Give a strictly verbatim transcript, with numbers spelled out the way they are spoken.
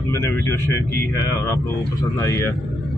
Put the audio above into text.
मैंने video share की है और आप लोगों को पसंद आई है।